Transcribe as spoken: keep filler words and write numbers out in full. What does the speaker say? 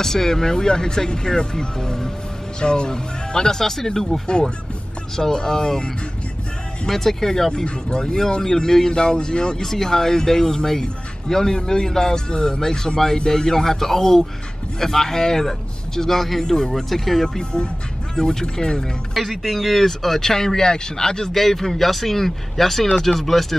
I said, man, we out here taking care of people. So, like I said, I seen it do before. So, um, man, take care of y'all people, bro. You don't need a million dollars. You don't, you see how his day was made. You don't need a million dollars to make somebody's day. You don't have to, oh, if I had, just go ahead and do it, bro. Take care of your people. Do what you can. Man. Crazy thing is, uh, chain reaction. I just gave him, y'all seen, y'all seen us just bless this.